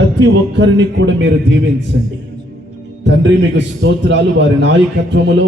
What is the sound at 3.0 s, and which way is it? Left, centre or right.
A man's voice, right.